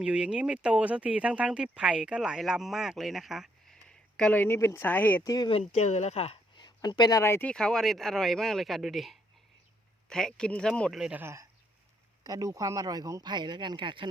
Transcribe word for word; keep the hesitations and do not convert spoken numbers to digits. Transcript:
อยู่อย่างนี้ไม่โตสักทีทั้งๆที่ไผ่ก็หลายลำมากเลยนะคะ ก็เลยนี่เป็นสาเหตุที่พี่เพนเจอแล้วค่ะ มันเป็นอะไรที่เขาอร่อยอร่อยมากเลยค่ะ ดูดิ แทะกินซะหมดเลยนะคะ ก็ดูความอร่อยของไผ่แล้วกันค่ะ